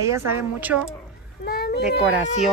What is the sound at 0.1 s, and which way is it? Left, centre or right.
Speech, centre.